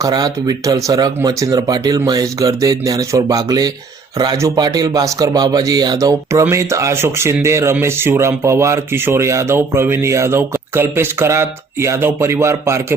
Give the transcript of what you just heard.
खरात, विठ्ठल सरक, मच्छिंद्र पाटील, महेश गर्दे, ज्ञानेश्वर बागले, राजू पाटील, भास्कर बाबाजी यादव, प्रमित अशोक शिंदे, रमेश शिवराम पवार, किशोर यादव, प्रवीण यादव, कल्पेश खरात, यादव परिवार, पारखे.